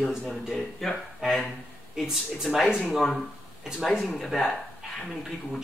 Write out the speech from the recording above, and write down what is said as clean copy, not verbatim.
Is Never Dead. Yep. And it's amazing about how many people would